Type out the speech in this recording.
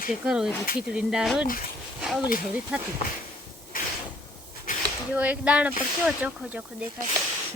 તે કરો એટલે ખીચડીની દાળ હોય ને અવરી હવરી થતી. જો, એક દાણા પર કેવો ચોખ્ખો ચોખ્ખો દેખાય.